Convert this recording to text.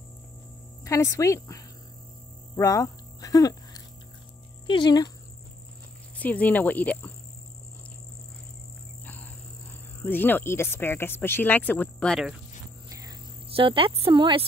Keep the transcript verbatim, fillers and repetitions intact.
Kind of sweet. Raw. Here, Xena. See if Xena will eat it. Xena will eat asparagus, but she likes it with butter. So that's some more asparagus.